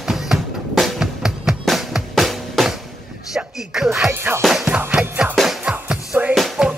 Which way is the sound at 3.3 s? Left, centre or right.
Centre.